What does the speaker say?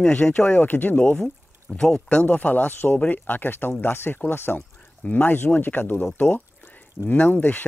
Minha gente, olha eu aqui de novo, voltando a falar sobre a questão da circulação. Mais uma dica do doutor, não deixar.